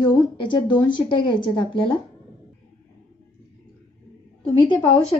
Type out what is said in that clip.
घेऊन याच्यात 2 शिट्ट्या घ्यायच्यात आपल्याला. तुम्ही ते पाहू शकता.